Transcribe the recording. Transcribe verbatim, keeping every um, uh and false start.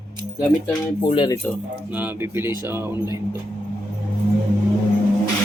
Gamit na yung puller ito na bibili sa online to.